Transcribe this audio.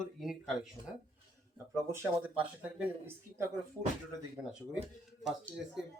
Unique collection. হ্যাঁ, আপনারা অবশ্যই আমাদের পাশে থাকবেন এবং স্কিপ না করে ফুল ভিডিওটা দেখবেন আশা করি। ফার্স্টে আজকে।